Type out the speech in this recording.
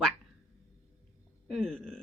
อะ